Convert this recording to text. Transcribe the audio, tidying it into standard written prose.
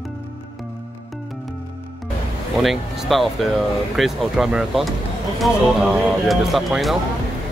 Morning, start of the Craze Ultra Marathon. So we are at the start point now.